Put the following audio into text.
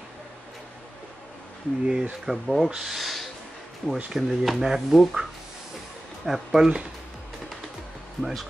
ये इसका बॉक्स और इसके अंदर ये मैकबुक एप्पल। मैं इसको